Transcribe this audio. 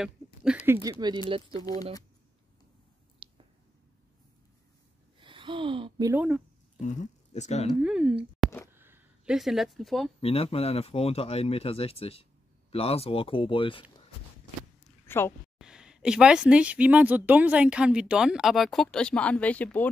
Gib mir die letzte Bohne. Oh, Melone. Mhm. Ist geil, ne? Mhm. Lies den letzten vor. Wie nennt man eine Frau unter 1,60 Meter? Blasrohrkobold. Schau. Ich weiß nicht, wie man so dumm sein kann wie Don, aber guckt euch mal an, welche Bohnen.